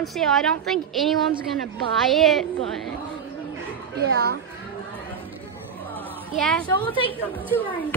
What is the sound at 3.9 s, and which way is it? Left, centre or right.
Speech, right.